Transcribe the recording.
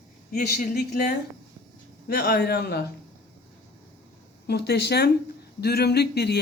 Yeşillikle ve ayranla. Muhteşem dürümlük bir.